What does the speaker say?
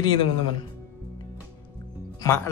Ini teman-teman.